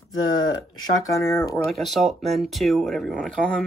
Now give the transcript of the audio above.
the Shotgunner, or like Assaultman 2, whatever you want to call him.